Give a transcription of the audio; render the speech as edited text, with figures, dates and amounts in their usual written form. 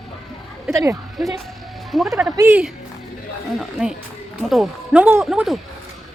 Eh, tak ada. Sini. Rumah kata kat tepi. Oh, nak naik motor. Nombor tu.